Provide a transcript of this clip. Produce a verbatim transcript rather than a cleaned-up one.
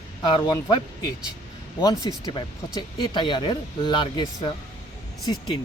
R one five H one sixty five হচ্ছে এ টায়ারের লার্গেস sixteen.